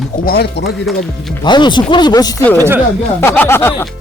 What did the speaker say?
꼬라지, 꼬라지 이래가지고 지금. 아니, 지금 꼬라지 멋있어요. 안 돼, 안 돼, 안 돼.